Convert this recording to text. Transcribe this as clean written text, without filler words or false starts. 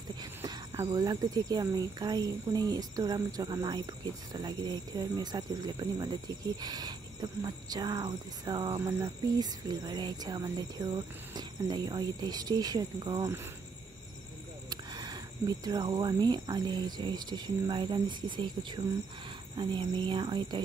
अब लाग्दै थियो कि हामी कहीँ कुनै यस्तो राम्रो जग्गामा आइपुगे जस्तो लागिरहेको थियो। मेरो साथीहरूले पनि भन्दै थियो कि एकदम मजा आउँदैछ, मनमा पिस फिल भइरहेको छ भन्दै थियो। अन्त यो अयोध्या स्टेसनको भित्र हो। हामी अहिले चाहिँ स्टेसन बाहिर निस्किसकेको छौँ। अनि हामी यहाँ अयोध्या।